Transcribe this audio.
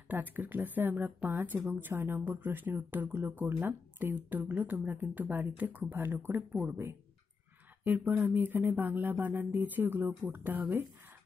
তো আজকের ক্লাসে আমরা 5 এবং 6 নম্বর প্রশ্নের উত্তরগুলো করলাম। তো এই উত্তরগুলো তোমরা কিন্তু বাড়িতে খুব ভালো করে পড়বে। এরপর আমি এখানে বাংলা বানান দিয়েছি, ওগুলোও পড়তে হবে।